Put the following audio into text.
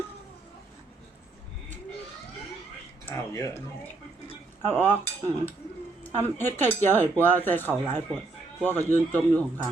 ข้าวเยอะเนี่ย เอาออก ทำเฮ็ดไข่เจียวให้ผัวใส่ข้าวหลายพวดผัวก็ยืนจมอยู่ข้างๆ